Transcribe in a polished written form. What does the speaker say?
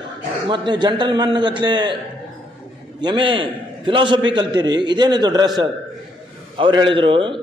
ಮತ್ತು ನೀವು gentleman ಗತ್ಲೆ MA philosophy ಕಲ್ತೀರಿ, ಇದೇನಿದು ಡ್ರೆಸ್? ಅವ್ರು ಹೇಳಿದರು.